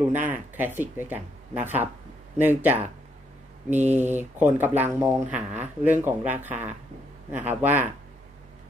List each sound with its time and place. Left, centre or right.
0.2 s speech: centre
3.7 s mantra: right
4.0 s speech: centre